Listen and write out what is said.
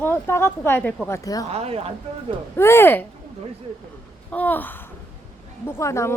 따갖고 가야 될 것 같아요. 아이, 안 떨어져. 왜? 조금 더 있어야 떨어져. 뭐가 남은.